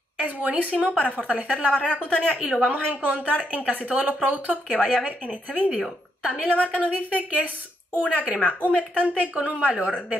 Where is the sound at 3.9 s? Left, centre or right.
Right.